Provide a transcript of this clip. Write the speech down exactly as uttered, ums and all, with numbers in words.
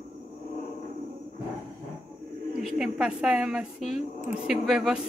Deixa o tempo passar, mesmo assim, consigo ver você.